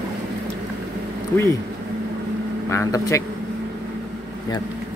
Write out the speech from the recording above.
Wih, mantap cek. Lihat.